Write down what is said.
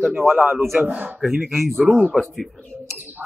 करने वाला आलोचक कहीं न कहीं जरूर उपस्थित है।